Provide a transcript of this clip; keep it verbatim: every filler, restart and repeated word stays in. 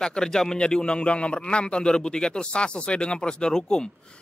Kerja menjadi Undang-Undang Nomor enam Tahun dua ribu tiga itu sah sesuai dengan prosedur hukum.